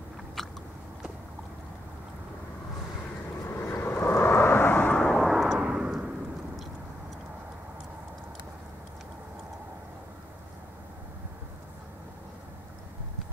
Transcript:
(no speech)